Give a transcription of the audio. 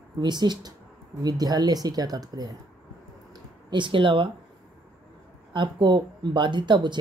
विशिष्ट विद्यालय से क्या तात्पर्य है। इसके अलावा आपको बाध्यता पूछे।